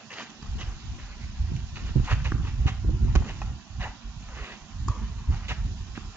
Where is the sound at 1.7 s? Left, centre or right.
Right.